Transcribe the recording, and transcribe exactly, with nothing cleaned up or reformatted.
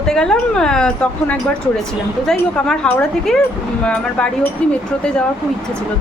গেলাম তখন একবার চড়েছিলাম। তো যাই হোক, আমার হাওড়া থেকে আমার বাড়ি অবধি মেট্রোতে যাওয়ার খুব ইচ্ছে ছিল।